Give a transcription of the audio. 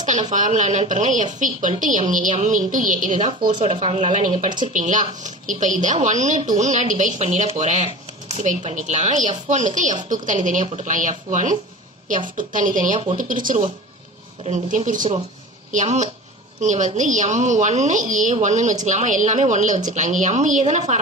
Formula என்னன்னு பாருங்க, F equal to MA, M into A. இதுதான் ஃபோர்ஸோட ஃபார்முலாலாம் நீங்கள் படிச்சிருப்பீங்களா? இப்போ இதை 1 2ன்னு நான் டிவைட் பண்ணிட போகிறேன். டிவைட் பண்ணிக்கலாம். F1க்கு F2க்கு தனித்தனியாக போட்டுக்கலாம். F1 F2 தனித்தனியாக போட்டு பிரிச்சுருவோம். ரெண்டுத்தையும் பிரிச்சுருவோம். எம் இங்கே வந்து M1 A1ன்னு வச்சுக்கலாமா? எல்லாமே 1ல வச்சுக்கலாம். இங்கே MA தானே.